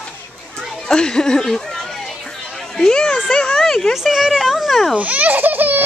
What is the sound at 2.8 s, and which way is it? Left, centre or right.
A woman's voice, centre.